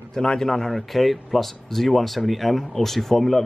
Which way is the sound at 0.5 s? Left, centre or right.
Centre.